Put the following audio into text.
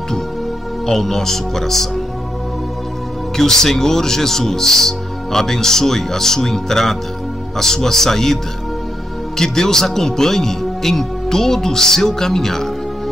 Ao nosso coração. Que o Senhor Jesus abençoe a sua entrada, a sua saída. Que Deus acompanhe em todo o seu caminhar.